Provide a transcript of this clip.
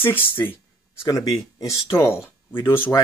60 is going to be installed with those